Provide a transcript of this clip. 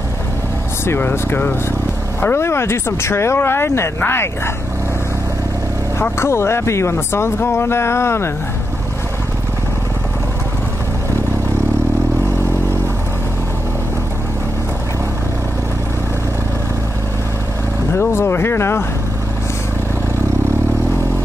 Let's see where this goes. I really want to do some trail riding at night. How cool would that be when the sun's going down and hills over here now.